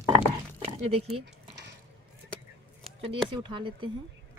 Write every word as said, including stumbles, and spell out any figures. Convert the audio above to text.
ये देखिए, चलिए इसे उठा लेते हैं।